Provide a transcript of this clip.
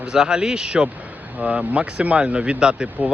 Взагалі, щоб максимально віддати повагу.